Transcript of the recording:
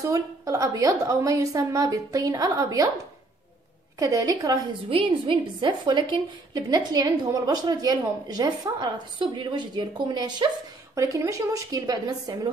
الأبيض أو ما يسمى بالطين الأبيض، كذلك راه زوين زوين بزاف. ولكن البنات اللي عندهم البشرة ديالهم جافة راه غتحسوا بلي الوجه ديالكم ناشف، ولكن ماشي مشكل بعد ما تستعملوا.